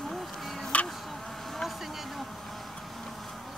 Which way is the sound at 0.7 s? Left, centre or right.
Left.